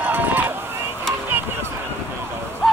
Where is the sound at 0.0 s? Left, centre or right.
Right.